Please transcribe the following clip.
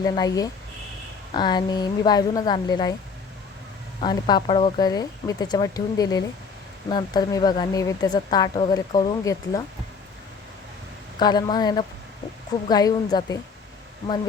नाही आहे आणि मी बाहेरूनच आणलेला आहे. आणि पापड वगैरे मी त्याच्यामध्ये ठेवून दिलेले. नंतर मी बघा नैवेद्याचं ताट वगैरे करून घेतलं, कारण मग आहे ना खूप घाई होऊन जाते. मग.